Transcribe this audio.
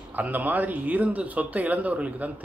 அந்த மாதிரி இருந்து சொத்தை இழந்தவர்களுக்கு தான்.